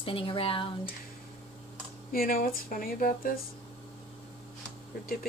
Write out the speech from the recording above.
Spinning around. You know what's funny about this? We're dipping.